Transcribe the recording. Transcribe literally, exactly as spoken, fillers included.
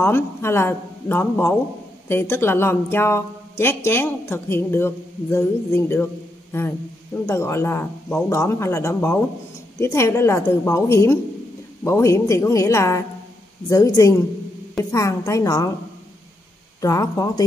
Hay là đảm bảo thì tức là làm cho chắc chắn thực hiện được, giữ gìn được, à, chúng ta gọi là bảo đảm hay là đảm bảo. Tiếp theo đó là từ bảo hiểm. Bảo hiểm thì có nghĩa là giữ gìn, phòng tai nạn, trả khoản tiền.